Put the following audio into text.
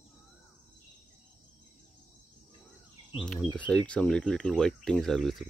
On the side, some little, little white things are visible.